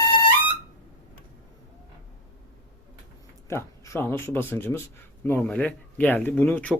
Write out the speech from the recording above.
Tamam. Şu anda su basıncımız normale geldi. Bunu çok